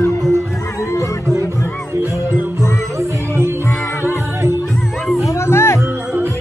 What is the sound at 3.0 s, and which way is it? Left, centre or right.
Music, right.